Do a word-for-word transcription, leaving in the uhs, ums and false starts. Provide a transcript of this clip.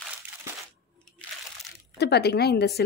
அடுத்து பார்த்திங்கன்னா இந்த.